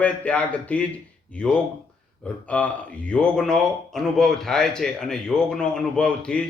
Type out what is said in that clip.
ત્યાગથી જ યોગનો અનુભવ થાય છે અને યોગનો અનુભવથી.